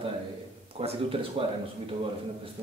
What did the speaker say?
E quasi tutte le squadre hanno subito gol fino a questo